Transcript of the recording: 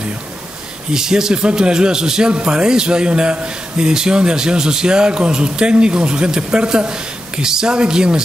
Y si hace falta una ayuda social, para eso hay una dirección de acción social con sus técnicos, con su gente experta, que sabe quién necesita.